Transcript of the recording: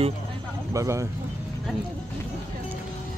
Bye bye.